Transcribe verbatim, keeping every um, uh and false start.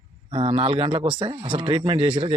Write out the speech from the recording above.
ఆ, నాలుగు గంటలకు వస్తే అసలు ట్రీట్మెంట్ చేసిరా?